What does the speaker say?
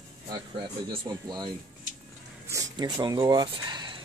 Ah, crap, I just went blind. Your phone go off.